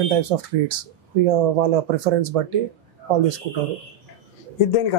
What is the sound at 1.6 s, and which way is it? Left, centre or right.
Speech, right.